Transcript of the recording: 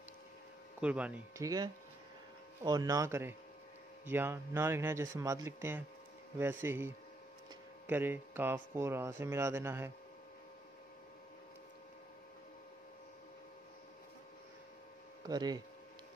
कुर्बानी, ठीक है। और ना करे या ना लिखना है, जैसे मत लिखते हैं वैसे ही करे, काफ को रा से मिला देना है, करे।